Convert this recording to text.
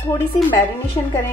थोड़ी सी मैरिनेशन करेंगे।